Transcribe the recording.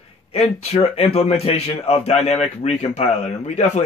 Implementation of dynamic recompiler. And we definitely